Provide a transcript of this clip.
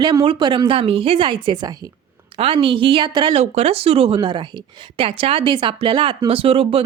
आपल्या मूळ परमधामी हे जायचेच आहे आणि ही यात्रा लवकरच सुरू होणार आहे. त्याच्या आधीच आपल्याला आत्मस्वरूप.